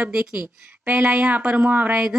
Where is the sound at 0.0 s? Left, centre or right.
Centre.